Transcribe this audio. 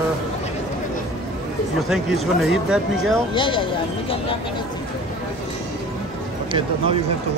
You think he's gonna eat that, Miguel? Yeah. Miguel definitely. Okay, now you have to.